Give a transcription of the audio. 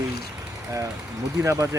Medina বাজার।